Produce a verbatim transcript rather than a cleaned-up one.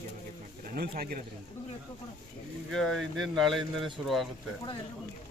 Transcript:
Announce ಆಗಿರೋದ್ರಿಂದ. ಈಗ ಇನ್ನೇನು ನಾಳೆಯಿಂದನೇ ಶುರು ಆಗುತ್ತೆ.